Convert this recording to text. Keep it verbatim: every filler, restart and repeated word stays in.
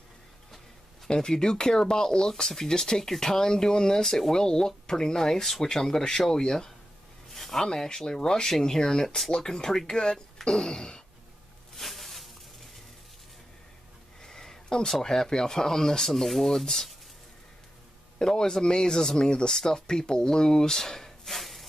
And if you do care about looks, if you just take your time doing this, it will look pretty nice, which I'm gonna show you. I'm actually rushing here and it's looking pretty good. I'm so happy I found this in the woods. It always amazes me the stuff people lose.